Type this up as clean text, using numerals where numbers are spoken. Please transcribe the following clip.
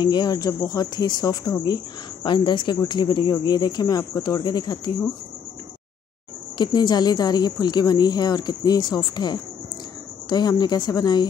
और जो बहुत ही सॉफ्ट होगी और अंदर इसके गुठली बनी होगी। ये देखिए, मैं आपको तोड़ के दिखाती हूँ कितनी जालीदार ये फुल्की बनी है और कितनी सॉफ्ट है। तो ये हमने कैसे बनाई।